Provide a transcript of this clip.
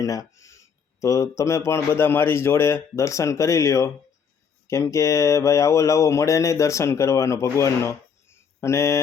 તો તમે પણ બધા મારી જોડે દર્શન કરી લ્યો, કેમ કે ભાઈ આવો લાવો મળે નહીં દર્શન કરવાનો ભગવાનનો. અને.